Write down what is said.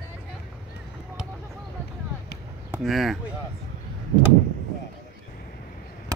Не.